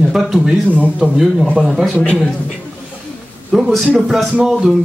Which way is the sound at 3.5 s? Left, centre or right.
Centre.